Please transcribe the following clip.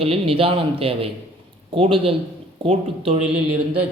நிதானம் தேவை. கூட்டுத் தொழிலில் இருந்த.